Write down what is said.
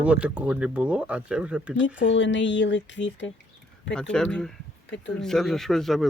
Було такого не було, а це вже під. Ніколи не їли квіти. А це вже, Петунії. це вже щось завело.